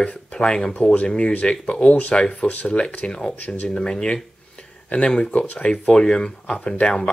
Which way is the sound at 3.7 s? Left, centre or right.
Left.